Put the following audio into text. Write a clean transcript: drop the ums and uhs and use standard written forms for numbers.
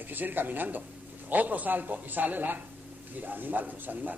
Hay que seguir caminando. Otro salto y sale la vida animal, los animales.